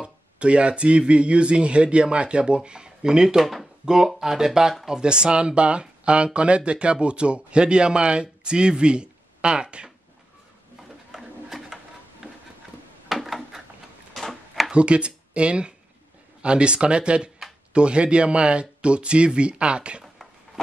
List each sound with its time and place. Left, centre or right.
0.0 s speech: right
11.4 s pigeon: centre
13.1 s a sound: centre
14.7 s speech: right